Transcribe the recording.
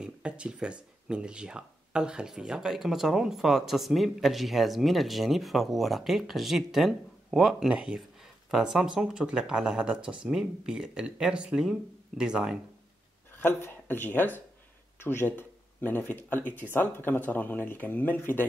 التلفاز من الجهة الخلفية. كما ترون فتصميم الجهاز من الجانب فهو رقيق جدا ونحيف، فسامسونج تطلق على هذا التصميم بال Air Slim Design. خلف الجهاز توجد منافذ الاتصال، فكما ترون هنالك منفذين.